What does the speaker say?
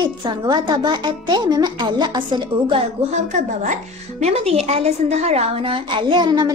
සඟවා තබා ඇත්තේ මෙම ඇල්ල අසල වූ ගල් ගුහාවක බවත් මෙම දිය ඇල්ල සඳහා රාවණා ඇල්ල යන නම.